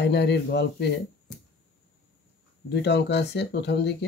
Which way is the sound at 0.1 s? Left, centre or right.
Left.